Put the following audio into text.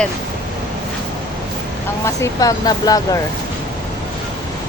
Ang masipag na vlogger.